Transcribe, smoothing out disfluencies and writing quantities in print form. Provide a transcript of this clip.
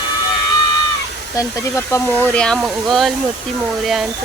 Ganpati Bappa Morya, Mangal Murti Morya.